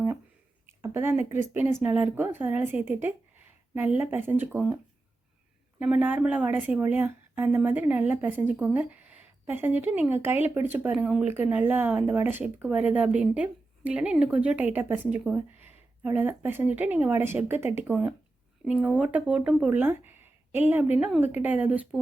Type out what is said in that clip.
அப்போ தான் அந்த கிறிஸ்பினஸ் நல்லாயிருக்கும். ஸோ அதனால் சேர்த்துட்டு நல்லா பிசைஞ்சுக்கோங்க. நம்ம நார்மலாக வடை செய்வோம் இல்லையா, அந்த மாதிரி நல்லா பிசைஞ்சுக்கோங்க. பிசைஞ்சிட்டு நீங்கள் கையில் பிடிச்சி பாருங்கள், உங்களுக்கு நல்லா அந்த வடை ஷேப்புக்கு வருதா அப்படின்ட்டு. இல்லைன்னா இன்னும் கொஞ்சம் டைட்டாக பிசைஞ்சுக்கோங்க. அவ்வளோதான். பிசைஞ்சிட்டு நீங்கள் வடை ஷேப்புக்கு தட்டிக்கோங்க. நீங்கள் ஓட்டை போட்டும் போடலாம், இல்லை அப்படின்னா உங்கள்கிட்ட ஏதாவது ஸ்பூன்.